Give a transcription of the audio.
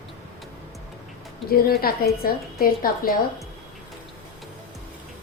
जिरं टाकायचं तेल तापल्यावर.